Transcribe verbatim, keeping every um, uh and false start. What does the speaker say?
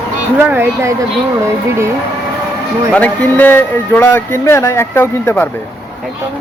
জোড়া না, এটা এটা দুটো বিডি। মানে কিনলে এই জোড়া কিনবে না একটাও কিনতে পারবে? একটা।